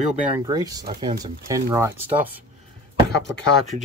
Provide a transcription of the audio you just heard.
Wheel bearing grease. I found some Penrite stuff, a couple of cartridges.